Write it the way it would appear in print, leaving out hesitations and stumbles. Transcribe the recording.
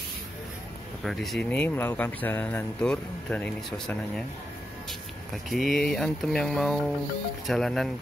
Berada di sini melakukan perjalanan tur dan ini suasananya. Bagi antum yang mau perjalanan.